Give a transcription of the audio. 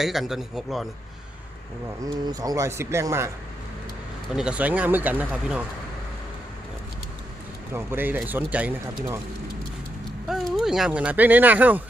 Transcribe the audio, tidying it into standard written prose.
กันตัวนี้หกล้อนะ หกล้อ210แรงมา ตัวนี้ก็สวยงามเหมือนกันนะครับ พี่น้อง พี่น้องผู้ใดได้สนใจนะครับ พี่น้อง เอ้ยงามขนาดเป็นไหนนะเฮ้า